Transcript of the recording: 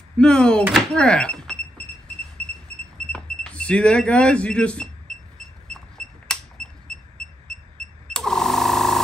No crap. See that, guys? You just...